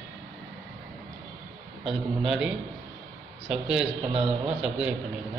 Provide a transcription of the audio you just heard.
அதுக்கு முன்னாடி subscribe பண்ணாதவங்களாம் subscribe பண்ணிடுங்க.